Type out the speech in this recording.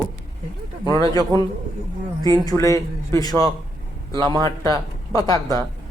ওনারা যখন তিনচুলে, পেশক, লামাহাট্টা বা তাকদা।